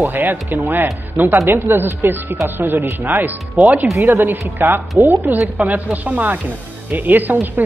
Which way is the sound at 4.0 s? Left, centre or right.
Right.